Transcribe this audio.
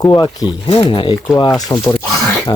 কুয়া কি, হ্যাঁ, এই কুয়া সম্পর্কে।